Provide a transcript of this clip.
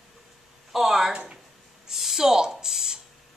Are salts.